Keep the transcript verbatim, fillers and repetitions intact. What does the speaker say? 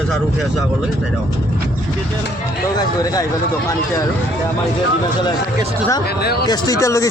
আৰু উঠি আছোঁ আগলৈ, চাই থাকক। তো গাইছ, বঢ়িয়াকৈ আহি পালোঁ দোকান এতিয়া। আৰু এতিয়া আমাৰ এতিয়া ডিমাণ্ড চলাই আছে। কেছটো চাওঁ, কেছটো এতিয়ালৈকে।